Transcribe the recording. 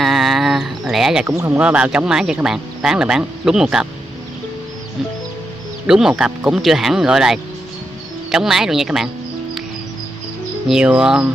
Lẻ và cũng không có bao chống máy cho các bạn. Bán là bán đúng một cặp, đúng một cặp cũng chưa hẳn gọi là chống máy luôn nha các bạn. Nhiều.